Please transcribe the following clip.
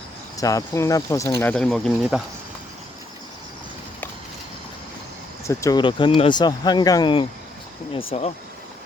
자, 풍납토성 나들목입니다. 저쪽으로 건너서 한강에서.